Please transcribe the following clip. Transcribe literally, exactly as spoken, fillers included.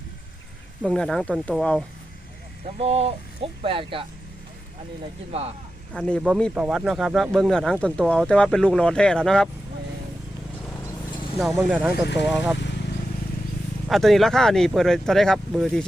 เบิ่งเนื้อหนังต้นโตเอา แต่โบหกแปดกะ อันนี้นะคิดว่า อันนี้บ่มีประวัติเนาะครับเนาะเบิ่งเนื้อหนังต้นโตเอาแต่ว่าเป็นลูกหลอดแท้แล้วนะครับ น้องเบิ่งเนื้อหนังต้นโตเอาครับ อ่ะตัวนี้ราคานี่เปิดไว้เท่าไหร่ครับเบอร์ที่